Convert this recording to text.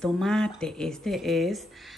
Tomate. Este es.